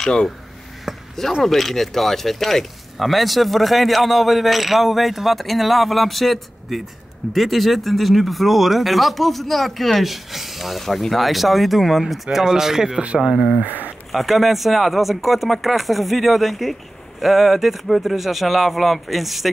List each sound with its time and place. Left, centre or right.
0.0 s speech: centre
0.9 s a sound: centre
1.4 s speech: centre
13.6 s speech: right
14.1 s speech: centre